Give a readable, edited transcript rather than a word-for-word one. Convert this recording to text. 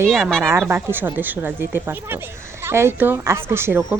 আমার আর বাকি সদস্যরা যেতে পারতো। এই তো আজকে সেরকম।